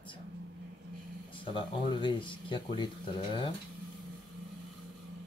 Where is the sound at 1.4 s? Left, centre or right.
Centre.